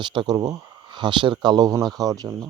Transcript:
চেষ্টা করব হাঁসের কালো ভুনা খাওয়ার জন্য।